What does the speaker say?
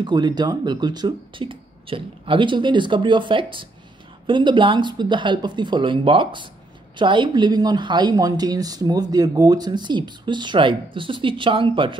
Cool it down, बिल्कुल true, ठीक है। चलिए आगे चलते हैं, discovery of facts. Fill in the blanks with the help of the following box. Tribe living on high mountains move their goats and sheep. Which tribe? This is the Changpa.